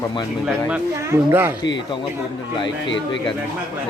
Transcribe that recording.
ประมาณ10,000ไร่ หมื่นไร่ ที่ทองพระภูมิหลายเขตด้วยกัน